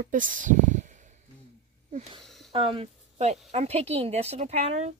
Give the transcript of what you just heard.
But I'm picking this little pattern.